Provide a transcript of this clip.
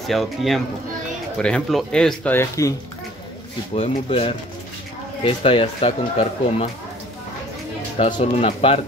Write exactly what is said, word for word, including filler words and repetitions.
Demasiado tiempo. Por ejemplo, esta de aquí, si podemos ver, esta ya está con carcoma, está solo una parte.